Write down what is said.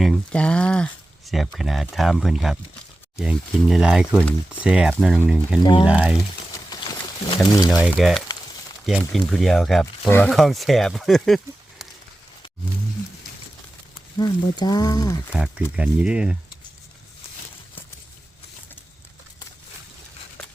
หนึ่ง จ้า แซ่บขนาดถามเพิ่นครับแกงกินหลายๆคนแซ่บเนาะน้องหนึ่งคันมีหลายถ้ามีน้อยก็แกงกินผู้เดียวครับ เพราะว่าของแซ่บ งามบ่จ้า คักคือกันอยู่เด้อ